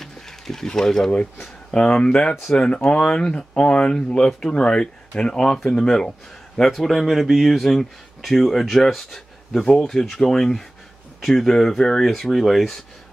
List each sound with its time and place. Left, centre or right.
0.0 s a sound: centre
1.7 s speech: centre
6.7 s speech: centre